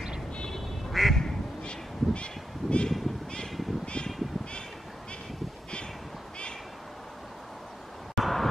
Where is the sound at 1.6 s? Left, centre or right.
Left.